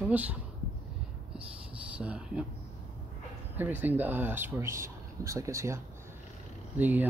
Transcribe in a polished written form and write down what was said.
This is yeah, everything that I asked for looks like it's here. The